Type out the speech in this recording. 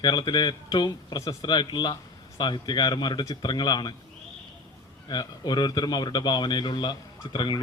കേരളത്തിലെ ഏറ്റവും പ്രശസ്തരായിട്ടുള്ള സാഹിത്യകാരന്മാരുടെ ചിത്രങ്ങളാണ്. ഓരോരുത്തരും അവരുടെ ഭാവനയിലുള്ള ചിത്രങ്ങൾ.